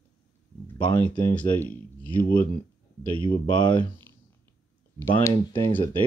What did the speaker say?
Buying things that you wouldn't, that you would buy, buying things that they